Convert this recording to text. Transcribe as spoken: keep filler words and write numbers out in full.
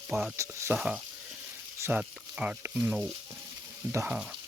पाच, सहा, सात, आठ, नऊ, दहा.